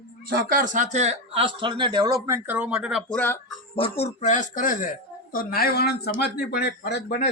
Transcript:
સહકાર સાથે આ સ્થળને ડેવલપમેન્ટ કરવા માટેના પૂરા ભરપૂર પ્રયાસ કરે છે, તો નાઈ વાણંદ સમાજની પણ એક ફરજ બને.